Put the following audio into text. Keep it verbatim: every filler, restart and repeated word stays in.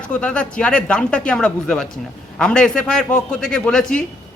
করবো, তাহলে তার চেয়ারের দামটা কি আমরা বুঝতে পারছি না। আমরা এসএফআইয়ের পক্ষ থেকে বলেছি।